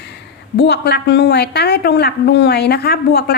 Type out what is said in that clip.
บวกหลักหน่วยตั้งให้ตรงหลักหน่วยนะคะ บวกหลัก